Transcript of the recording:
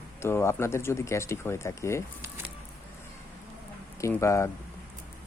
তো আপনাদের যদি গ্যাস্ট্রিক হয়ে থাকে কিংবা